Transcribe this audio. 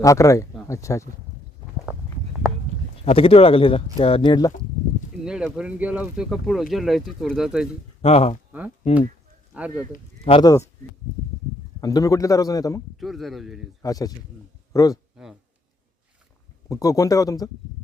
11 आहे. अच्छा. आता किती वेळ लागेल ह्याला, त्या नेडला? नेड्यापर्यंत गेला होतो का पुढं जल्ला तिथवर जाता येते. हां हां. हा? अर्धा तास. अर्धा तास. आणि तुम्ही कुठल्या दरवाजा येता मग? चोर दरवाजा. अच्छा. रोज? हा. मग कोणतं गाव तुमचं?